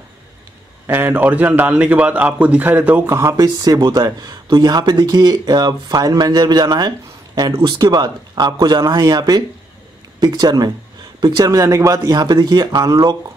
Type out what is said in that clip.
And original डालने के बाद आपको दिखाई देता हूँ कहाँ पे सेव होता है। तो यहाँ पे देखिए फाइल मैनेजर पे जाना है एंड उसके बाद आपको जाना है यहाँ पे पिक्चर में। पिक्चर में जाने के बाद यहाँ पे देखिए अनलॉक।